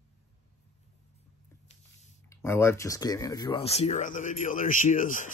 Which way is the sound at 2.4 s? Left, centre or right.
Centre.